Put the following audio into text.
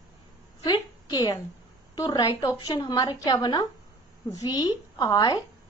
फिर KL। तो right option हमारा क्या बना? VI।